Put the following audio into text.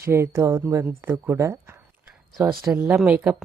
ಆಯಿತು ಅವ್ನು ಬಂದಿದ್ದು ಕೂಡ. ಸೊ ಅಷ್ಟೆಲ್ಲ ಮೇಕಪ್.